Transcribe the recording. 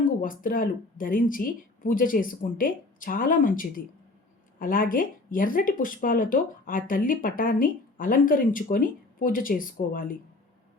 వస్త్రాలు ధరించి పూజ చేసుకుంటే చాలా మంచిది. అలాగే ఎర్రటి పుష్పాలతో ఆ తల్లి పటాన్ని అలంకరించుకొని పూజ చేసుకోవాలి.